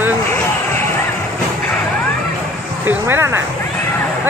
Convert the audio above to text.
ถึงไหมนั่นน่ะ